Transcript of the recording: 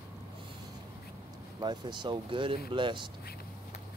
Life is so good and blessed.